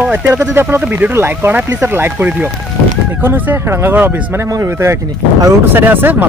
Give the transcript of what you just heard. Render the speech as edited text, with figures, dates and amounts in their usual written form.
এতিয়ালৈকে যদি আপোনালোকে ভিডিঅ'টো লাইক কৰা নাই, প্লিজ এটা লাইক কৰি দিয়ক। এইখন হৈছে ৰঙাগড় অফিচ, মানে মই ৰৈ থকাখিনি, আৰু এইটো চাইডে আছে।